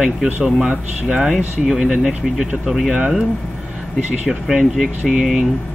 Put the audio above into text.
Thank you so much, guys. See you in the next video tutorial. This is your friend Jake saying.